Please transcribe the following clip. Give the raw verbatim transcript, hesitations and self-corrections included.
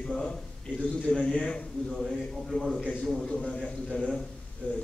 Pas. Et de toutes les manières, vous aurez amplement l'occasion autour d'un verre tout à l'heure. Euh,